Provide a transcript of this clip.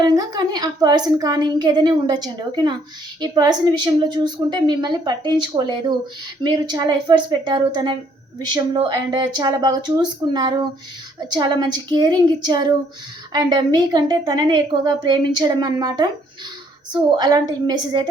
పరంగా కానీ ఆ పర్సన్ కానీ ఇంకేదైనా ఉండొచ్చండి. ఓకేనా? ఈ పర్సన్ విషయంలో చూసుకుంటే మిమ్మల్ని పట్టించుకోలేదు. మీరు చాలా ఎఫర్ట్స్ పెట్టారు తన విషయంలో అండ్ చాలా బాగా చూసుకున్నారు. చాలా మంచి కేరింగ్ ఇచ్చారు. అండ్ మీకంటే తననే ఎక్కువగా ప్రేమించడం అన్నమాట. సో అలాంటి మెసేజ్ అయితే.